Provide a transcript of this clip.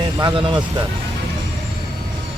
माझा नमस्कार.